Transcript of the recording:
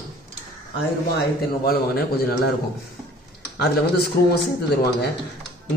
1000 ரூபா 1500 ரூபாயில் வாங்கினா கொஞ்சம் நல்லாயிருக்கும். அதில் வந்து ஸ்க்ரூவும் சேர்த்து தருவாங்க.